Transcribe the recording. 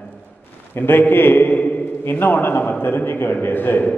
இன்றைக்கு இன்னொன்று நம்ம தெரிஞ்சிக்க வேண்டியது.